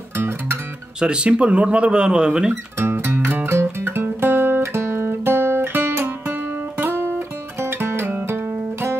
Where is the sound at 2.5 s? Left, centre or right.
Right.